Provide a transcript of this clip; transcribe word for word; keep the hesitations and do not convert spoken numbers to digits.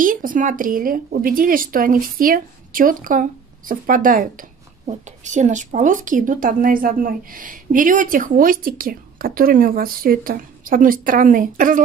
И посмотрели, убедились, что они все четко совпадают. Вот, все наши полоски идут одна из одной. Берете хвостики, которыми у вас все это с одной стороны